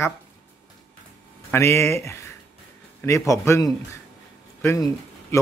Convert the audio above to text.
ครับ อันนี้ผมเพิ่ง